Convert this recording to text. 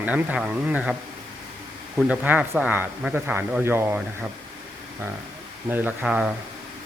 น้ำถังนะครับ คุณภาพสะอาดมาตรฐานอย.นะครับ ในราคา